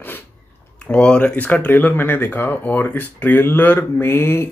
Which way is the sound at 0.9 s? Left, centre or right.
Centre.